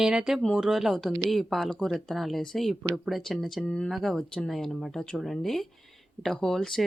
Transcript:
నేనైతే 3 రోజులు అవుతుంది ఈ పాలకూర విత్తనాలు వేసి. ఇప్పుడిప్పుడే చిన్న చిన్నగా వచ్చున్నాయి అనమాట. చూడండి, ఇట్లా హోల్స్.